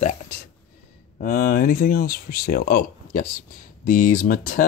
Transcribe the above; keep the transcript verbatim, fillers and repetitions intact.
That. Uh, anything else for sale? Oh, yes. These Mattel.